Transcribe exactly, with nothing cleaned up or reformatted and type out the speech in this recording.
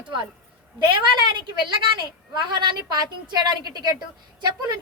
వాళ్ళు దేవాలయానికి వెళ్ళగానే వాహనాన్ని పార్కింగ్ చేయడానికి టికెట్, చెప్పులు.